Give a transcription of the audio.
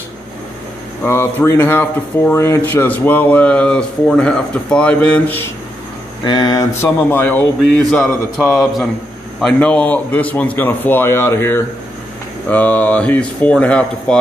3.5 to 4 inch, as well as 4.5 to 5 inch, and some of my OBs out of the tubs, and I know this one's gonna fly out of here. He's 4.5 to 5.